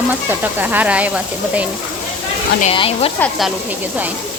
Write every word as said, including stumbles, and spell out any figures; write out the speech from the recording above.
મસ્ત ટકા હારા આવ્યા છે બધાને. અને અહીં વરસાદ ચાલુ થઈ ગયો છે અહીં.